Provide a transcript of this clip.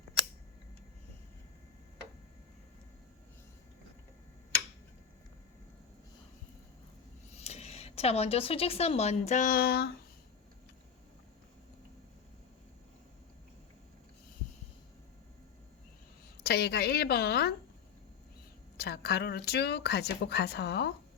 자, 먼저 수직선 먼저. 자, 얘가 1번. 자, 가로로 쭉 가지고 가서.